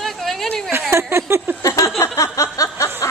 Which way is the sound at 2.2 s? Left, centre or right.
Left.